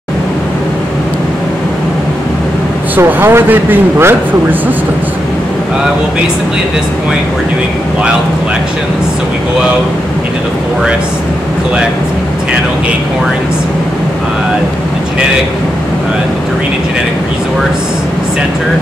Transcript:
So how are they being bred for resistance? Well, basically at this point we're doing wild collections. So we go out into the forest, collect tanoak acorns. The Dorena Genetic Resource Center.